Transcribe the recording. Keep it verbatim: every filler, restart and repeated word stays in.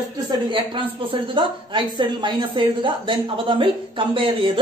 Left സൈഡിൽ A transpose എഴുതുക, right സൈഡിൽ മൈനസ് എഴുതുക, then അവ തമ്മിൽ കമ്പയർ ചെയ്ത്.